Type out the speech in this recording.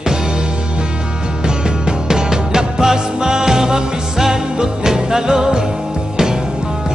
La pasma va pisándote el talón.